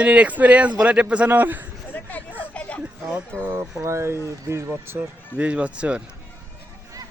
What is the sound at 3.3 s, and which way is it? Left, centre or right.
Speech, centre.